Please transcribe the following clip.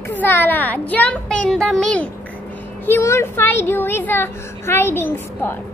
Zara, jump in the milk. He won't find you, it's a hiding spot.